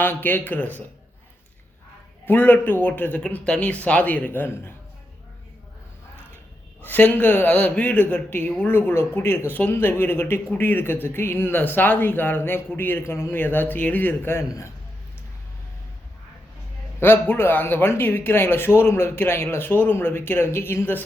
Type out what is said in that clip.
நான் கேட்குறேன் sir, bullet ஓட்டுறதுக்குன்னு தனி சாதி இருக்கா என்ன? அதாவது வீடு கட்டி உள்ளுக்குள்ளே குடியிருக்க, சொந்த வீடு கட்டி குடியிருக்கிறதுக்கு இந்த சாதிக்காரனே குடியிருக்கணும்னு ஏதாச்சும் எழுதியிருக்கா என்ன? அதாவது அந்த வண்டி விற்கிறாங்களா, ஷோரூமில் விற்கிறாங்கல்ல, ஷோரூமில் விற்கிறவங்க இந்த.